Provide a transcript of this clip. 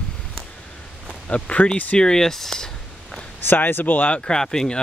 A pretty serious, sizable outcropping